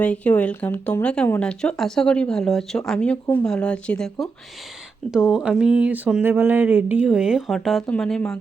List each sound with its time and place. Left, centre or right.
0.0 s speech: centre